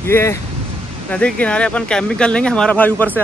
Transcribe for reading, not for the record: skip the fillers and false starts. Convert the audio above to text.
ये नदी के किनारे अपन कैंपिंग कर लेंगे। हमारा भाई ऊपर से।